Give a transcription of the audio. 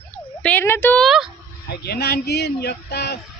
पेर ना तू. घे ना आणखीन एक तास.